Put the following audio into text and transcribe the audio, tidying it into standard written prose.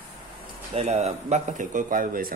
Đây là bác có thể quay quay về sản.